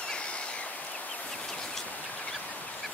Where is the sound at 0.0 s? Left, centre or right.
Centre.